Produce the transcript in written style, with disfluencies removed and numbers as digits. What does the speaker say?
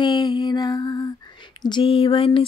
ना। जीवन।